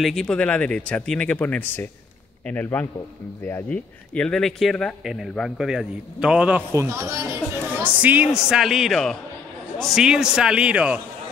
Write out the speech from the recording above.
El equipo de la derecha tiene que ponerse en el banco de allí y el de la izquierda en el banco de allí. Todos juntos. Sin saliros. Sin saliros.